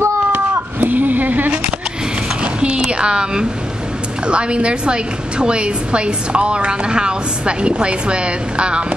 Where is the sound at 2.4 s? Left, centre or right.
Right.